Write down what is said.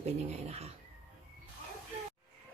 เป็นยังไงนะคะ